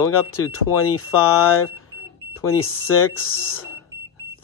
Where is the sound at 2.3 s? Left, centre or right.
Left.